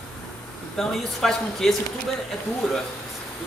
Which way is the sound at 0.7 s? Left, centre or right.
Centre.